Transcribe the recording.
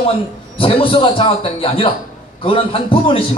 세무서가 장악되는 게 아니라 그거는 한 부분이지만.